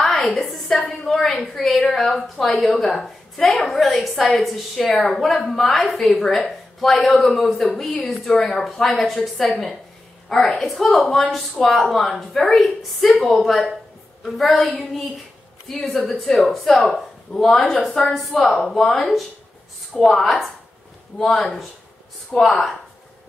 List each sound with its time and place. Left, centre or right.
0.1 s a sound: left
0.8 s a woman's voice: centre
15.8 s a woman's voice: centre